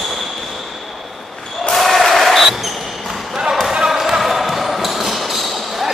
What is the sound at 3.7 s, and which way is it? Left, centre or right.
Basketball bounce, right.